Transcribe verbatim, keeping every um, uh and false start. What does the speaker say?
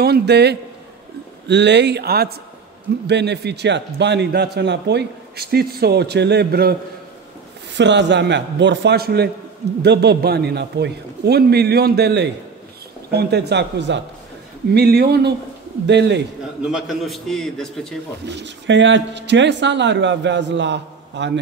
De lei ați beneficiat. Banii dați înapoi. Știți o celebră fraza mea: borfașule, dă bă banii înapoi. Un milion de lei. Sunteți acuzat. Milionul de lei. Da, numai că nu știi despre ce e vorba. Păi ce salariu aveați la A N?